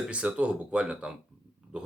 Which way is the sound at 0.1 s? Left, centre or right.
Right.